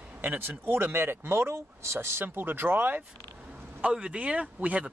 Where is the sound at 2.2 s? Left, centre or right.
Right.